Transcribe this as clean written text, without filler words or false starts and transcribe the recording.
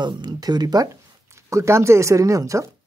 theory part. काम चाहिँ यसरी नै हुन्छ।